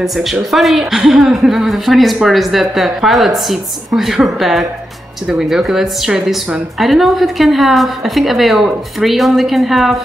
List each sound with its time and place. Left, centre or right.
0.0 s a woman's voice: centre